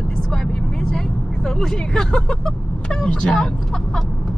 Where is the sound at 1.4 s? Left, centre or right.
Centre.